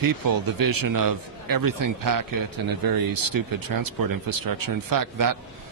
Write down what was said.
People the vision of everything packet and a very stupid transport infrastructure. In fact, that